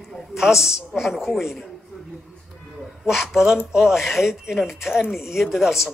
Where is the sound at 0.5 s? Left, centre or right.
Left.